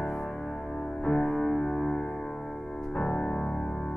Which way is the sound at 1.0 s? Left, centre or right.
Centre.